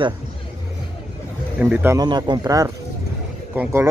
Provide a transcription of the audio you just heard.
Invitándonos a comprar con color.